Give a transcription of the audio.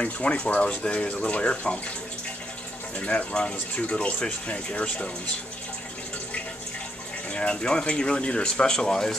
24 hours a day is a little air pump, and that runs two little fish tank airstones. And the only thing you really need are specialized.